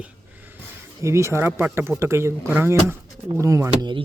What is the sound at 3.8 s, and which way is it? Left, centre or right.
Speech, right.